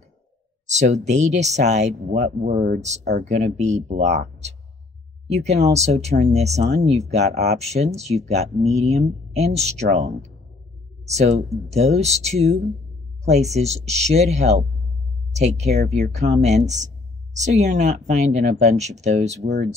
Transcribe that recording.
So they decide what words are going to be blocked. You can also turn this on. You've got options. You've got medium and strong. So those two places should help take care of your comments so you're not finding a bunch of those words.